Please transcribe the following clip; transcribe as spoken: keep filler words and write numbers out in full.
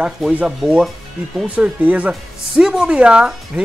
Coisa boa e com certeza, se bobear,